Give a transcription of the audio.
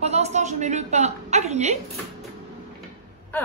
Pendant ce temps, je mets le pain à griller.